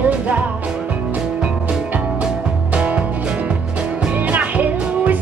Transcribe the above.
And I. And I hear.